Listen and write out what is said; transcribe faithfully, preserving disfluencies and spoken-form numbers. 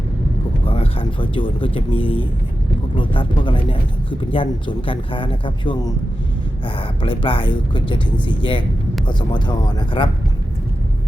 กลุ่มของอาคารฟอร์จูนก็จะมีพวกโลตัสพวกอะไรเนี่ยคือเป็นย่านศูนย์การค้านะครับ ช่วง ปลายปลายๆก็จะถึงสี่แยกอสมทนะครับ